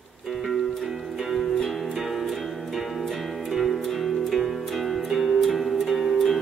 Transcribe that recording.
(no speech)